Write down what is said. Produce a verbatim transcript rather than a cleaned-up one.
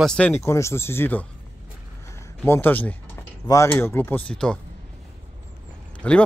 Plastenik, onaj što si zidao. Montažni. Vario, gluposti to. Jel ima